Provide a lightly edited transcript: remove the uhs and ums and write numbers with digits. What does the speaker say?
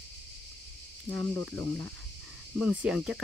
น้ำลดลงละ เบิ่งเสียงจัก